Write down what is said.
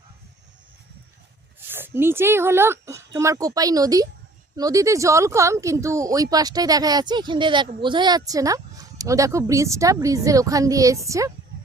নিচেই হলো তোমার কোপাই নদী। নদীতে জল কম, কিন্তু ওই পাশটাই দেখা যাচ্ছে, এখান দিয়ে বোঝা যাচ্ছে না। ও দেখো ব্রিজটা, ব্রিজের ওখান দিয়ে এসছে।